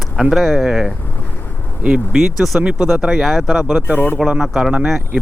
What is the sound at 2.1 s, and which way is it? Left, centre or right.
Speech, centre.